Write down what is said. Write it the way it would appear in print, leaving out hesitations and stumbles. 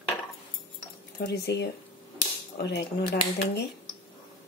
थोड़ी सी ओरेगनो डाल देंगे।